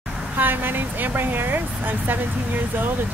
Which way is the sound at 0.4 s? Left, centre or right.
Right.